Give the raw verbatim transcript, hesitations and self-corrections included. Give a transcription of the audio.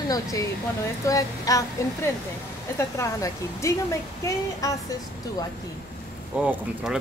Noche, cuando estoy aquí, ah, enfrente, estás trabajando aquí. Dígame, ¿qué haces tú aquí? Oh, control.